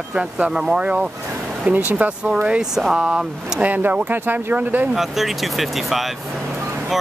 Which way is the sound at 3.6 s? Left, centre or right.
Right.